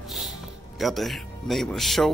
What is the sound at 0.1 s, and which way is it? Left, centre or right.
Speech, centre.